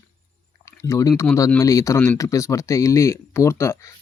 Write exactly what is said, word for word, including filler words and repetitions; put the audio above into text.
Loading ತೊಗೊಂಡಾದ್ಮೇಲೆ ಈ ಥರ ಒಂದು ಇಂಟರ್ಫೇಸ್ ಬರುತ್ತೆ. ಇಲ್ಲಿ ಫೋರ್ತ್.